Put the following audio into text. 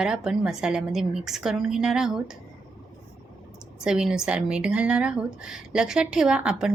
आपण मसाल्यामध्ये मिक्स करून घेणार आहोत. चवीनुसार मीठ घालणार आहोत. लक्षात ठेवा, आपण.